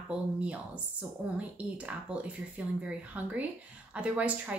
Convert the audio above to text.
Apple meals. So only eat apple if you're feeling very hungry. Otherwise, try